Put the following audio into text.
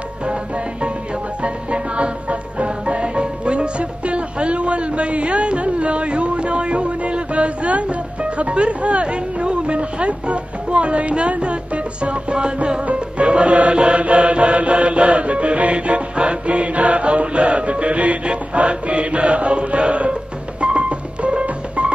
مايل يابا سلم على الخصرة مايل. وإن شفت الحلوة الميالة العيون عيون الغزالة، خبرها إنه منحبها وعلينا لا تقشع حالها. يابا لا لا لا لا لا لا، بتريد تحاكينا أو لا، بتريد تحاكينا أو لا.